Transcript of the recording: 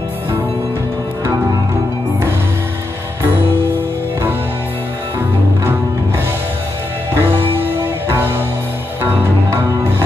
(no speech)